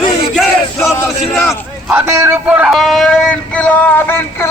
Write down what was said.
হাদির উপর ইনকিলাব, ইনকিলাব।